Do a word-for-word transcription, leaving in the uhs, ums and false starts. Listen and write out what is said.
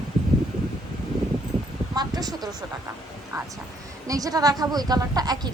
মাত্র সতেরোশো টাকা। আচ্ছা, নেক্সট যেটা দেখাবো এই কালারটা একই।